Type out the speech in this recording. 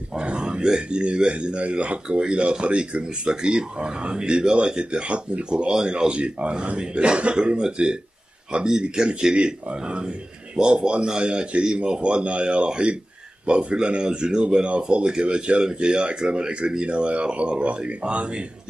Amin. Vehdini vehdina ilal hakkı ve ila tariqil müstakim. Amin. Bi bereketi hatmil Kur'anil azim. Amin. Ve bi hürmeti Habibikel kerim. Amin. Vafu anna ya kerim, vafu anna ya rahim. Vağfir lena zunubena fadlike ve keremike ya ekremel ekremine ve ya erhamer rahimin. Amin.